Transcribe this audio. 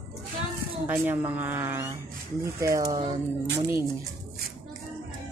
Ang kanyang mga little muning.